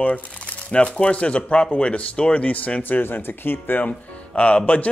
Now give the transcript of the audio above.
Now, of course, there's a proper way to store these sensors and to keep them, but just